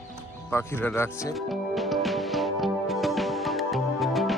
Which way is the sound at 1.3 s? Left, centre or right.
Centre.